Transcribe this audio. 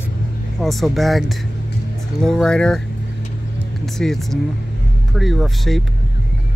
Also bagged. It's a lowrider. You can see it's in pretty rough shape.